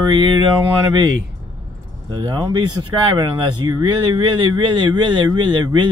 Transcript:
You don't want to be. So don't be subscribing unless you really, really, really, really, really, really.